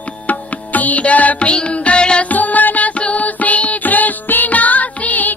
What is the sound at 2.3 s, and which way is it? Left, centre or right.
Music, left.